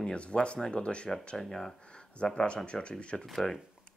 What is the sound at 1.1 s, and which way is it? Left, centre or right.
Speech, centre.